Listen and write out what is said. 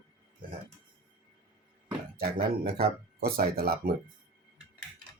นะฮะ จากนั้นนะครับก็ใส่ตลับหมึก